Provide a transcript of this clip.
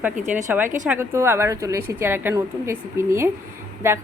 কিচেনে সবাইকে স্বাগত। আবারও চলে এসেছি আর একটা নতুন রেসিপি নিয়ে। দেখো।